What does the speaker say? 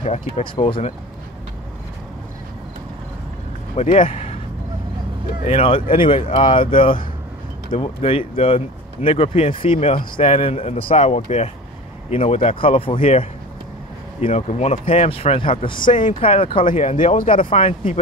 I keep exposing it. But yeah, you know, anyway, the Negropean female standing on the sidewalk there, you know, with that colorful hair, you know, 'cause one of Pam's friends had the same kind of color hair, and they always got to find people.